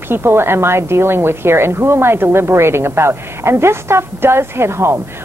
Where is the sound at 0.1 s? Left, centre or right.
Right.